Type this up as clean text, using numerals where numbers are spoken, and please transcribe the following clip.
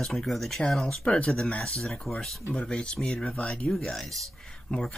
Helps me grow the channel, spread it to the masses, and of course, motivates me to provide you guys more.